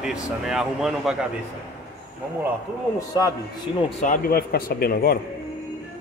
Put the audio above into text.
Cabeça, né? Arrumando pra cabeça. Vamos lá, todo mundo sabe, se não sabe vai ficar sabendo agora.